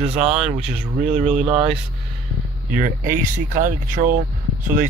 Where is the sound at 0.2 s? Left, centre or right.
Right.